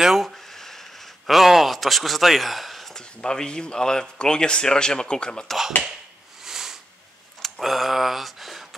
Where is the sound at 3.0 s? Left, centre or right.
Centre.